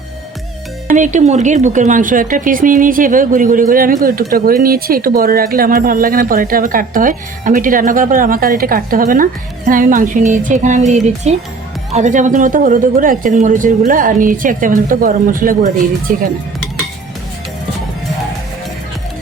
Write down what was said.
আমি একটি মুরগির বুকের মাংস একটা পিস নিয়ে নিয়েছি, এভাবে গুঁড়ি গুঁড়ি করে আমি টুকরা করে নিয়েছি। একটু বড় রাখলে আমার ভালো লাগে না, পরে এটা আবার কাটতে হয়। আমি এটি রান্না করার পর আমাকে আর এটা কাটতে হবে না। এখানে আমি মাংস নিয়েছি, এখানে আমি দিয়ে দিচ্ছি আধা চামচের মতো হলুদের গুঁড়ো, 1 চামচ মরিচের গুঁড়ো, আর নিয়েছি 1 চামচ মতো গরম মশলা গুঁড়ো দিয়ে দিচ্ছি এখানে।